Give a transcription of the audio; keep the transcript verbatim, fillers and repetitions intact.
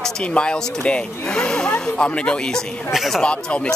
sixteen miles today. I'm gonna go easy, because Bob told me.